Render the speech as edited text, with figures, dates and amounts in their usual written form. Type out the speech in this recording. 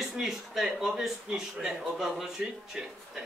Nishte, obesnishte, obavashitche.